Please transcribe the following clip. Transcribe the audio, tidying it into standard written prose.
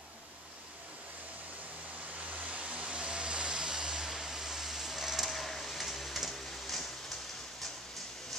(no speech)